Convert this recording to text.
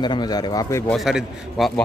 अंदर हम जा रहे हैं, वहाँ पे बहुत सारे।